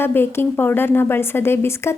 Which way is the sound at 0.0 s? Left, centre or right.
Left.